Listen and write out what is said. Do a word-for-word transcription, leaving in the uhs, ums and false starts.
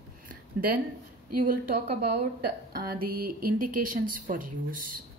Then you will talk about uh, the indications for use.